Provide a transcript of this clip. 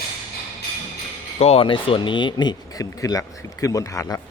ก็ในส่วนนี้นี่ขึ้นแล้วขึ้นบนถาดแล้ว